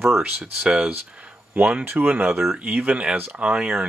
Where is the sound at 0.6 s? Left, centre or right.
Centre.